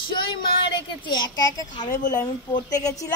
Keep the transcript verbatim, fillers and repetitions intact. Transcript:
মা রেখেছে, একা একা খাবে বলে। আমি পড়তে গেছিলাম।